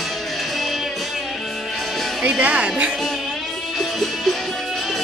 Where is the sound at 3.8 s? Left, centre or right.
Centre.